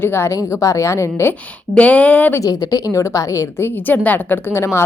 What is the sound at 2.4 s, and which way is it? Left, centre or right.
A woman's voice, left.